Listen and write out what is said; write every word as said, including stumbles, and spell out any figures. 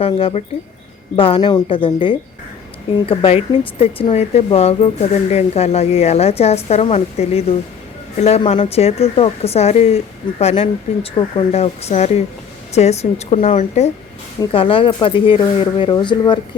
కాబట్టి బాగానే ఉంటుందండి. ఇంకా బయట నుంచి తెచ్చినవి అయితే బాగోవు కదండి. ఇంకా అలాగే ఎలా చేస్తారో మనకు తెలీదు. ఇలా మనం చేతులతో ఒక్కసారి పని అనిపించుకోకుండా ఒకసారి చేసి ఉంచుకున్నామంటే ఇంకా అలాగ పదిహేను ఇరవై రోజుల వరకు.